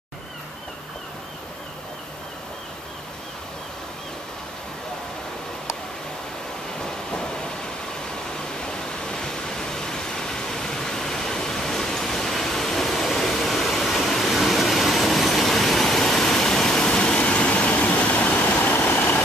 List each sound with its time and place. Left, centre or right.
7.1 s train: centre
8.5 s a sound: centre; by 18.9 s left
18.9 s vehicle: left